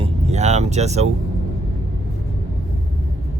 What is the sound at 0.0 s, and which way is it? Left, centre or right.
Music, right.